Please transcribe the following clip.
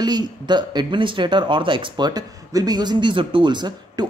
The administrator or the expert will be using these tools to